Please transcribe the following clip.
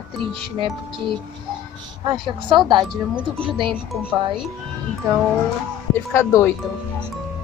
Triste, né? Porque, ai, fica com saudade, ele é muito grudento com o pai, então ele fica doido.